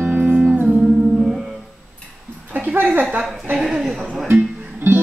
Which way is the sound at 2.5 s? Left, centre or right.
Right.